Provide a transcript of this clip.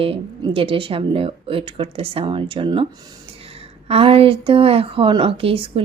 গেটের সামনে ওয়েট করতেছে আমার জন্য। আর তো এখন ওকে স্কুল।